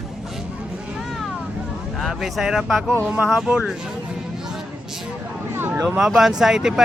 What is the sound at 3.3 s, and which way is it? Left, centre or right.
Speech, centre.